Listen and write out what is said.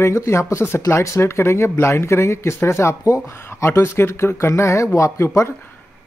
तो यहाँ पर से सैटेलाइट सेलेक्ट करेंगे, ब्लाइंड करेंगे, किस तरह से आपको ऑटो स्केल करना है वो आपके ऊपर।